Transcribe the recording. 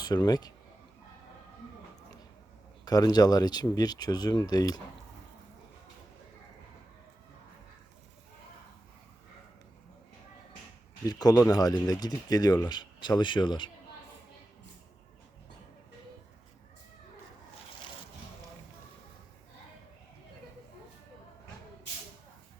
Sürmek karıncalar için bir çözüm değil. Bir koloni halinde gidip geliyorlar, çalışıyorlar.